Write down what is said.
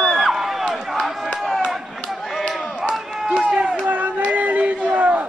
Touchez sur la mêlée ligne.